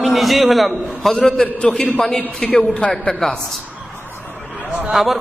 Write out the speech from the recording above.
আমি নিজেই হলাম হজরতের চোখের পানির থেকে উঠা একটা গাছ। আমার।